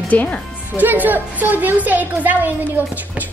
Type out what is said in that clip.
Dance with it. So they will say it goes that way and then you go.